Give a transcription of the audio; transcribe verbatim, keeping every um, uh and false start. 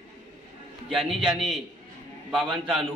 ज्यांनी ज्यांनी बाबांचा अनुभव.